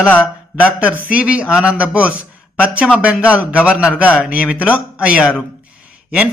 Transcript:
Doctor CV ఆనంద బోస్ పశ్చిమ బెంగాల్ గవర్నర్గా నియమితులు అయ్యారు. ఎన్.